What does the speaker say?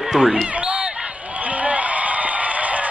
3.